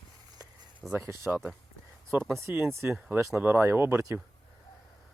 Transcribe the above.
Захищати. Сорт на сіянці лише набирає обертів.